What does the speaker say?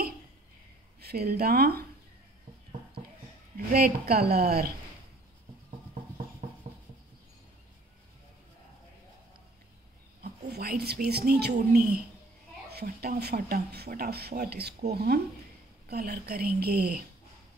Fill the red colour. आपको white space नहीं छोड़नी, फटाफट फटाफट इसको हम कलर करेंगे।